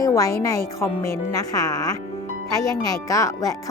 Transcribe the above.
ไว้ในคอมเมนต์นะคะ ถ้ายังไงก็แวะเข้า